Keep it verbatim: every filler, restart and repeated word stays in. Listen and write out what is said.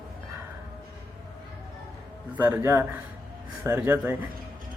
सर्जा सर्जाच आहे.